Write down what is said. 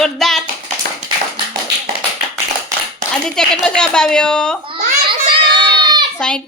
જોરદાર. આદિત્ય, કેટલો જવાબ આવ્યો? 60.